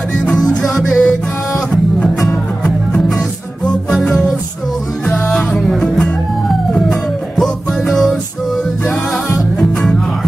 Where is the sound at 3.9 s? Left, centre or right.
Centre.